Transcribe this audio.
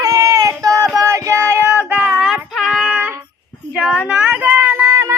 হে তব জয় গাথা। জনগণ।